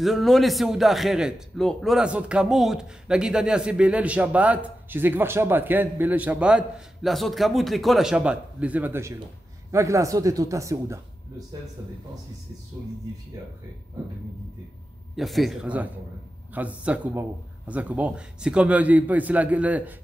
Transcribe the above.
לא לסעודה אחרת, לא לעשות כמות, להגיד אני אעשה בליל שבת, שזה כבר שבת, כן? בליל שבת, לעשות כמות לכל השבת, לזה ודאי שלא. רק לעשות את אותה סעודה. Le sel, ça dépend si c'est solidifié après, par l'humidité. יפה, חזק. חזק וברוך. חזק וברוך. C'est comme, c'est la,